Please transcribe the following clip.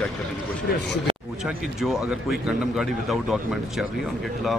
Check करने की कोशिश। पूछा कि जो अगर कोई कंडम गाड़ी विदाउट डॉक्यूमेंट चल रही है, उनके खिलाफ।